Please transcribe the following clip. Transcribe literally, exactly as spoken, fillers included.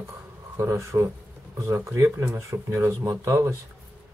Хорошо закреплено, чтоб не размоталось.